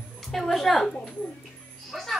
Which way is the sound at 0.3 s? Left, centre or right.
Centre.